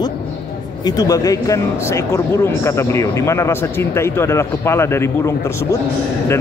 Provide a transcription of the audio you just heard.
Itu bagaikan seekor burung, kata beliau, di mana rasa cinta itu adalah kepala dari burung tersebut dan